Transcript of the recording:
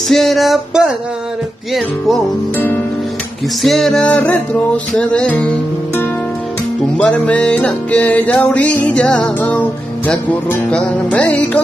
Quisiera parar el tiempo, quisiera retroceder, tumbarme en aquella orilla y acurrucarme y